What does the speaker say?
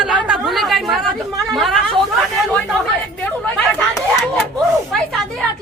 લાવતા ભૂલી ગઈ. મારા છોકરાને લોહી નો એક બેડું લોહી. પૈસા દે એટલે પૂરું, પૈસા દે.